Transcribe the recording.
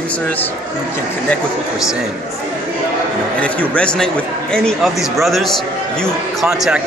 Producers who can connect with what we're saying. You know, and if you resonate with any of these brothers, you contact.